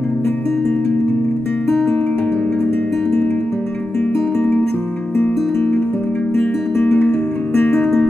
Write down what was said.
(no speech)